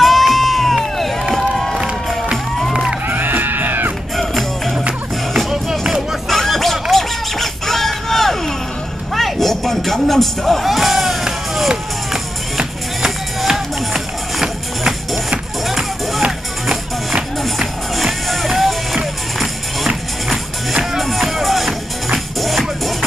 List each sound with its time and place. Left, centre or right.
0.0 s crowd: centre
1.3 s music: centre
2.7 s music: centre
3.1 s music: right
4.2 s music: centre
5.5 s music: centre
6.2 s music: centre
17.4 s music: centre
21.0 s music: centre